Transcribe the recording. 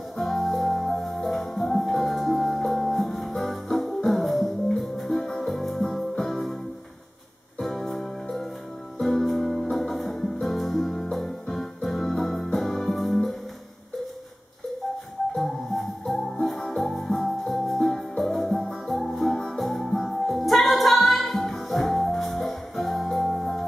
Tenno time!